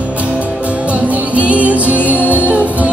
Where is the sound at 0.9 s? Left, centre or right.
Right.